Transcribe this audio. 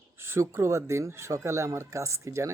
শুক্রবার দিন সকালে আমার কাজ কি জানেন?